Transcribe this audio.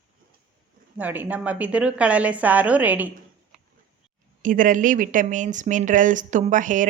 ನೋಡಿ, ನಮ್ಮ ಬಿದಿರು ಕಳಲೆ ಸಾರು ರೆಡಿ. ಇದರಲ್ಲಿ ವಿಟಮಿನ್ಸ್, ಮಿನರಲ್ಸ್ ತುಂಬ. ಹೇರ್.